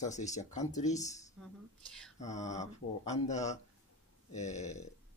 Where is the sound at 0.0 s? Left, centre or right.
Centre.